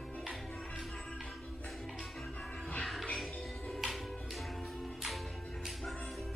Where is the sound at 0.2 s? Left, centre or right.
Centre.